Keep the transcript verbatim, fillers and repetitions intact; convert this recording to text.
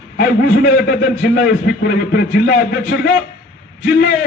అవి కూర్చునే పెట్టద్దని జిల్లా ఎస్పీ కూడా చెప్పిన జిల్లా అధ్యక్షుడిగా జిల్లా.